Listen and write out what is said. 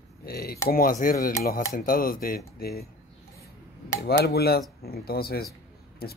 Cómo hacer los asentados de válvulas. Entonces.